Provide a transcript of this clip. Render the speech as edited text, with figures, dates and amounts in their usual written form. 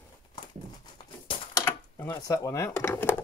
And that's that one out.